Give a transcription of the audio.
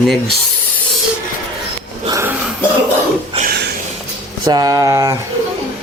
Negs. Sa.